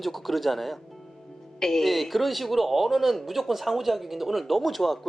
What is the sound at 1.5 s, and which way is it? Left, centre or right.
Speech, centre.